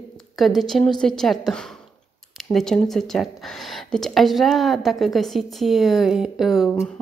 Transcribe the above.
Că de ce nu se ceartă? De ce nu se ceartă? Deci aș vrea, dacă găsiți